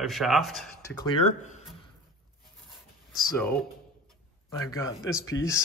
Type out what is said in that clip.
Shaft to clear. So I've got this piece.